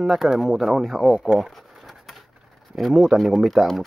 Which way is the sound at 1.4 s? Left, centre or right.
Centre.